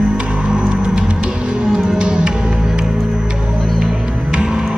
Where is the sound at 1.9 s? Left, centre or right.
Right.